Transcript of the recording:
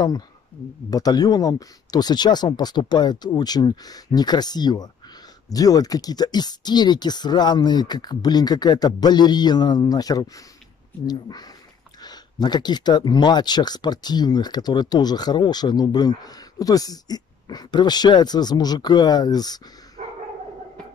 Батальоном, то сейчас он поступает очень некрасиво. Делает какие-то истерики сраные, как, блин, какая-то балерина нахер на каких-то матчах спортивных, которые тоже хорошие, но, блин, ну, то есть превращается из мужика, из